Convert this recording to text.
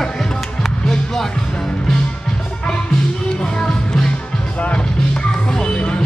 Good block. Block. Come on, baby.